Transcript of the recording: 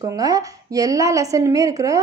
எல்லா லெசனுமே இருக்கிற.